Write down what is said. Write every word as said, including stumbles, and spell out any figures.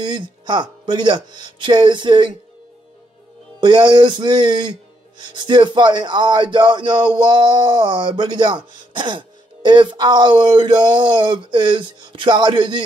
Huh, break it down. Chasing relentlessly, still fighting, I don't know why. Break it down. If our love is tragedy.